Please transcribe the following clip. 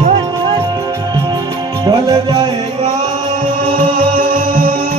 ढल जाएगा।